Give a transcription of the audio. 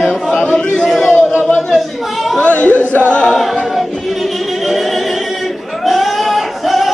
Fabrizio Ravanelli.